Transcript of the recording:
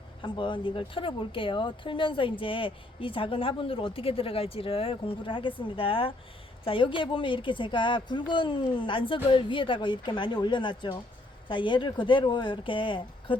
한번 이걸 털어 볼게요. 털면서 이제 이 작은 화분으로 어떻게 들어갈지를 공부를 하겠습니다. 자, 여기에 보면 이렇게 제가 굵은 난석을 위에다가 이렇게 많이 올려놨죠. 자, 얘를 그대로 이렇게.